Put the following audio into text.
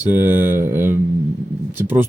Це просто.